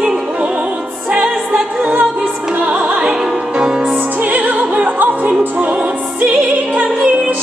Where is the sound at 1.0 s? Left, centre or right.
Right.